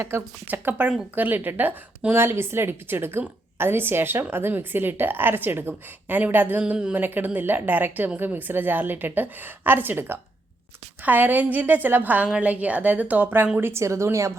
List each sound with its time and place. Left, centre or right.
0.4 s a woman's voice: right
2.1 s a woman's voice: right
6.6 s a woman's voice: centre
6.9 s a woman's voice: right